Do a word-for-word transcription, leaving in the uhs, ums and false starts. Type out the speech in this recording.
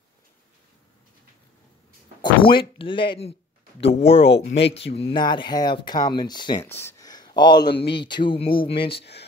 Quit letting the world make you not have common sense. All the Me Too movements,